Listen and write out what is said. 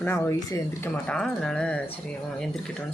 அவ்வளோ ஈஸியாக எந்திரிக்க மாட்டான். அதனால் சரி அவன் எந்திரிக்கட்டும்னு.